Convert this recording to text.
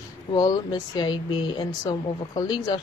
Well, Mercy Aigbe and some of her colleagues.